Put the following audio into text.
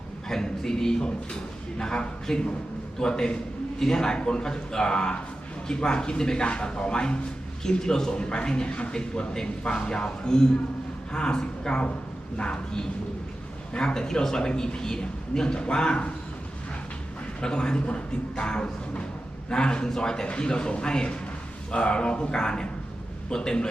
แผ่นซีดี นะครับ คลิปตัวเต็ม ทีนี้หลายคนก็จะคิดว่าคลิปจะเป็นการตัดต่อไหมคลิปที่เราส่งไปให้เนี่ยมันเป็นตัวเต็มความยาวคือ 59 นาที นะครับ แต่ที่เราซอยเป็น EP เนี่ยเนื่องจากว่า เราต้องการให้ทุกคนติดตาม นะเราถึงซอยแต่ที่เราส่งให้ รองผู้การเนี่ย ตัวเต็มเลย